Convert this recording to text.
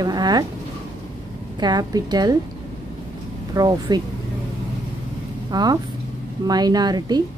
At capital profit of minority.